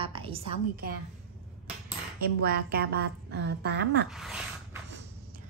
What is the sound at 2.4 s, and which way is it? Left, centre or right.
A woman's voice, right.